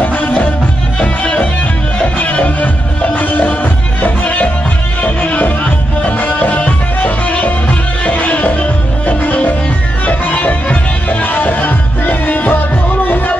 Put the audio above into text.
(no speech)